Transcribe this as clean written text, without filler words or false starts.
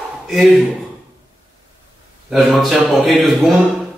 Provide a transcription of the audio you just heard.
Et j'ouvre. Là, je maintiens pendant quelques secondes.